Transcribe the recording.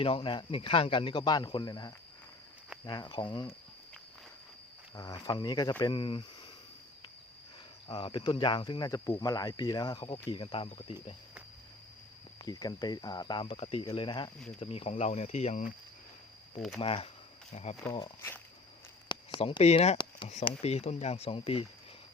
พี่น้องนะนี่ข้างกันนี่ก็บ้านคนเลยนะฮะ นะฮะของ ฝั่งนี้ก็จะเป็น ต้นยางซึ่งน่าจะปลูกมาหลายปีแล้วฮะเขาก็กรีดกันตามปกติเลย กรีดกันไปตามปกติกันเลยนะฮะจะมีของเราเนี่ยที่ยัง ปลูกมานะครับ ก็2 ปีนะฮะ2 ปีต้นยาง2 ปี